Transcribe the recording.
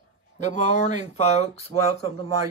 Good morning, folks. Welcome to my